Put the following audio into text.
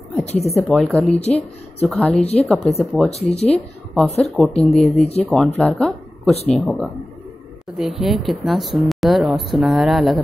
अच्छी तरह से बॉईल कर लीजिए, सुखा लीजिए, कपड़े से पोंछ लीजिए और फिर कोटिंग दे दीजिए कॉर्नफ्लावर का, कुछ नहीं होगा। तो देखिए कितना सुंदर और सुनहरा लग।